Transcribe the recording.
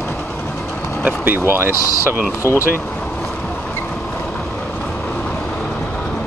FBY 740.